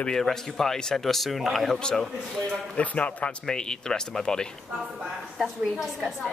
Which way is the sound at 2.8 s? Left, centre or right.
Left.